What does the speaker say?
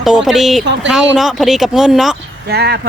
โตพอดีเฮาเนาะ พอดีกับเงินเนาะ จ้า